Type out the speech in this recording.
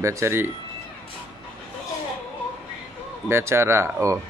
বেচারি, বেচারা, ও।